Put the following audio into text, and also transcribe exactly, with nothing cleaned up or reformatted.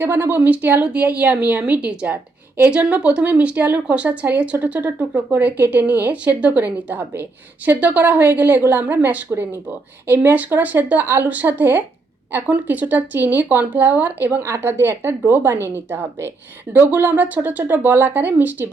বানাবো মিষ্টি আলু দিয়ে yummy yummy dessert. এই জন্য প্রথমে মিষ্টি আলুর খোসা ছাড়িয়ে ছোট ছোট টুকরো করে কেটে নিয়ে সেদ্ধ করে নিতে হবে। সেদ্ধ করা হয়ে গেলে এগুলো আমরা ম্যাশ করে নিব। এই ম্যাশ করা সেদ্ধ আলুর সাথে এখন কিছুটা চিনি, কর্নফ্লাওয়ার এবং আটা দিয়ে একটা ডো বানিয়ে নিতে হবে। ডোগুলো আমরা ছোট ছোট বল আকারে মিষ্টি।